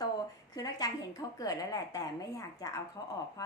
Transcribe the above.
ต คือรักจังเห็นเขาเกิดแล้วแหละ แต่ไม่อยากจะเอาเขาออกเพราะ